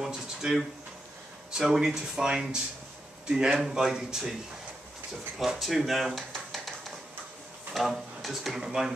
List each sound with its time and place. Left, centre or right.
0.0 s speech: centre
1.7 s speech: centre
5.4 s speech: centre